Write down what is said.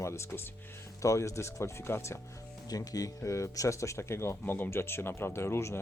Ma dyskusji. To jest dyskwalifikacja. Przez coś takiego mogą dziać się naprawdę różne